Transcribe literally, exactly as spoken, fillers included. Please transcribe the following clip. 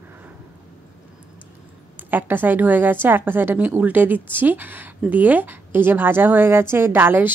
একটা সাইড হয়ে গেছে, একটা সাইড আমি উল্টে দিচ্ছি। দিয়ে এই যে ভাজা হয়ে গেছে। এই ডালের।